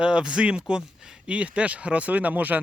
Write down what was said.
Взимку. І теж рослина може.